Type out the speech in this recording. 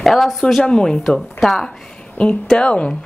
Ela suja muito, tá? Então,